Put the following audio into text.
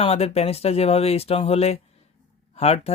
আমাদের প্যানিসটা যেভাবে স্ট্রং হলে হার্ড।